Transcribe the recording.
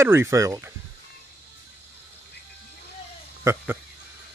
Battery failed.